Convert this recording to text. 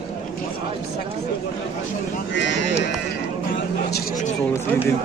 Chiqchiq.